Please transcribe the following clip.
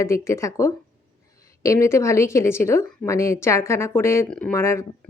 দেখতে থাকো। এমনিতে ভালোই খেলেছিল, মানে চারখানা করে মারার।